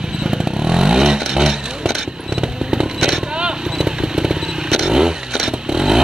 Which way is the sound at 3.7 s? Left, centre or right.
Centre.